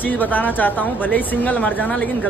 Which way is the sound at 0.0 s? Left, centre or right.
Centre.